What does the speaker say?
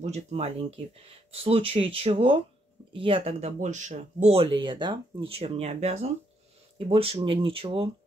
Будет маленький. В случае чего я тогда более, да, ничем не обязан. И больше мне ничего.